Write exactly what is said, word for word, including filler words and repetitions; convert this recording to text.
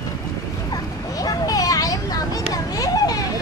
Eh, ayaw namin kami.